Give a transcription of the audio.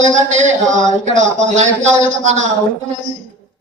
ఏంటంటే ఇక్కడ మన లైఫ్ మన.